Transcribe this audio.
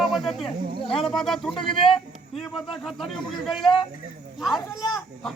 மேல பார்த்தா துண்டுக்குது, நீ பார்த்தா தண்ணி முக்கிய கையில. யார் சொல்லு?